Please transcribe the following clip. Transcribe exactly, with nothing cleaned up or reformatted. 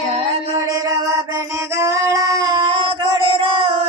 ಕೊಡಿರವ ಬೆಣೆಗಳ ಕೊಡಿರವ.